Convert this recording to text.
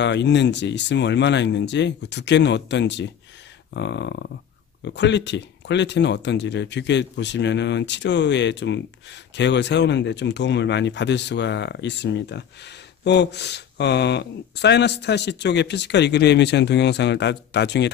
있는지, 있으면 얼마나 있는지, 그 두께는 어떤지, 퀄리티는 어떤지를 비교해 보시면은 치료에 좀 계획을 세우는데 좀 도움을 많이 받을 수가 있습니다. 또 sinus tarsi 쪽의 physical examination 동영상을 나중에.